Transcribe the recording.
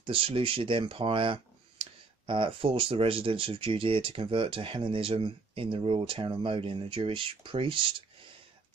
The Seleucid Empire forced the residents of Judea to convert to Hellenism in the rural town of Modin. A Jewish priest.